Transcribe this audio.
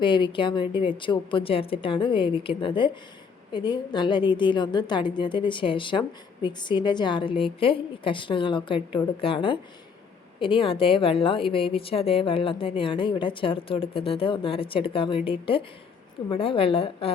വേവിക്കാൻ വേണ്ടി വെച്ച് ഉപ്പും ചേർത്തിട്ടാണ് വേവിക്കുന്നത്. ഇനി നല്ല രീതിയിലൊന്ന് തണിഞ്ഞതിന് ശേഷം മിക്സീന്റെ ജാറിലേക്ക് ഈ കഷ്ണങ്ങളൊക്കെ ഇട്ട് കൊടുക്കുകയാണ്. ഇനി അതേ വെള്ളം, ഈ വേവിച്ച അതേ വെള്ളം തന്നെയാണ് ഇവിടെ ചേർത്ത് കൊടുക്കുന്നത്. ഒന്ന് അരച്ചെടുക്കാൻ വേണ്ടിയിട്ട് നമ്മുടെ വെള്ള.